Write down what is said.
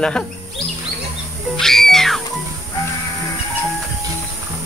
Na.